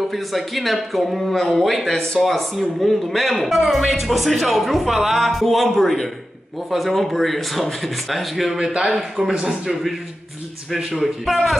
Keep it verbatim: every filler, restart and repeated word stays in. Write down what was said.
Eu fiz isso aqui, né? Porque o mundo não é um oito, é só assim o mundo mesmo. Provavelmente você já ouviu falar do hambúrguer. Vou fazer um hambúrguer só mesmo. Acho que a metade que começou a assistir o vídeo se fechou aqui. Pra